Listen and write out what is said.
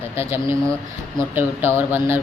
त्या जमिनीमुळं मोठं टॉवर बांधणार.